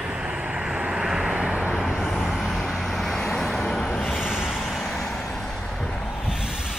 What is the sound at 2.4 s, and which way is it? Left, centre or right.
Vehicle, centre.